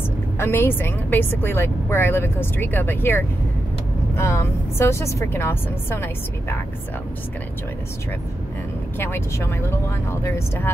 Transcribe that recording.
Amazing. Basically like where I live in Costa Rica, but here. So it's just freaking awesome. It's so nice to be back. So I'm just gonna enjoy this trip and can't wait to show my little one all there is to have.